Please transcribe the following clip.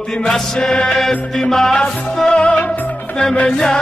Τι να σε ετοιμαστώ, δεν με νοιάζει.